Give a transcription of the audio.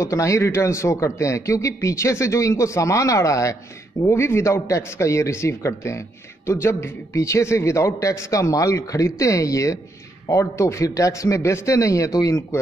उतना ही return show करते हैं, क्योंकि पीछे से जो इनको सामान आ रहा है वो भी विदाउट टैक्स का ये रिसीव करते हैं। तो जब पीछे से विदाउट टैक्स का माल खरीदते हैं ये, और तो फिर टैक्स में बेचते नहीं है, तो इन